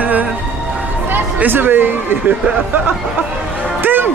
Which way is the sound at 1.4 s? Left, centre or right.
Right.